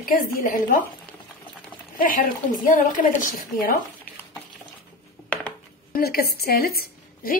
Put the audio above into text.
الكاس ديال العنبه غيحركو مزيان، باقي ما درتش الخميره. من الكاس الثالث غير.